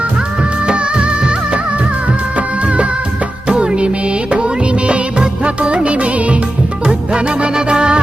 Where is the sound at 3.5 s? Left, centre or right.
Right.